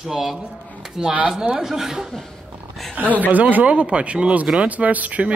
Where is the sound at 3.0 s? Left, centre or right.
Right.